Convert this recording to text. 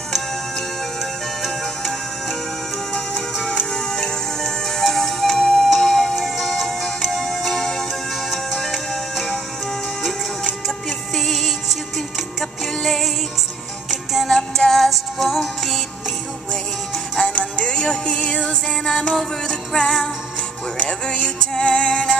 You can kick up your feet, you can kick up your legs. Kicking up dust won't keep me away. I'm under your heels and I'm over the ground. Wherever you turn.